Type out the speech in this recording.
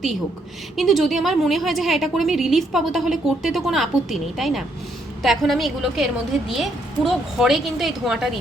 হোক, কিন্তু যদি আমার মনে হয় যে হ্যাঁ এটা করে আমি রিলিফ পাবো, তাহলে করতে তো কোনো আপত্তি নেই, তাই না? তো এখন আমি এগুলোকে এর মধ্যে দিয়ে পুরো ঘরে কিন্তু এই ধোঁয়াটা।